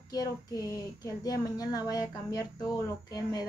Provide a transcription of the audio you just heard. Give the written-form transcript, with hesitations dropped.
Quiero que el día de mañana vaya a cambiar todo lo que él me da.